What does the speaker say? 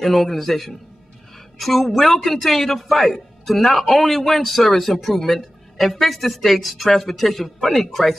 And organization. TRUE will continue to fight to not only win service improvement and fix the state's transportation funding crisis.